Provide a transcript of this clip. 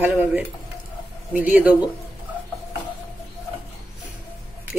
ভালোভাবে মিলিয়ে দেবো।